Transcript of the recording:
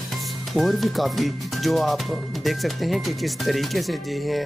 और भी काफ़ी जो आप देख सकते हैं कि किस तरीके से जो है।